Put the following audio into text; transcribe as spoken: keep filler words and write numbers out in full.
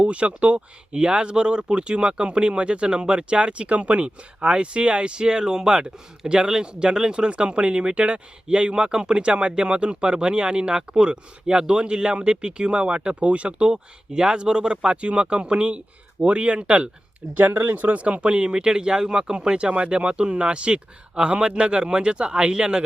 होऊ शकतो. याचबरोबर पुढची विमा कंपनी म्हणजेच नंबर चारची company I C I C I Lombard general general insurance company limited या विमा कंपनीच्या माध्यमातून परभणी आणि नागपूर या दोन जिल्ह्यामध्ये पीक विमा वाटप होऊ शकतो. याचबरोबर पाचवी विमा company oriental general insurance company limited या विमा कंपनीच्या माध्यमातून नाशिक, अहमदनगर म्हणजेच अहिल्यानगर.